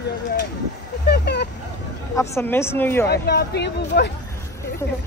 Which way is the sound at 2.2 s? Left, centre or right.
Centre.